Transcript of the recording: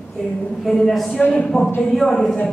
En generaciones posteriores.